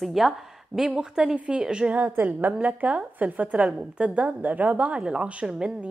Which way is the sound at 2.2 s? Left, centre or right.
Right.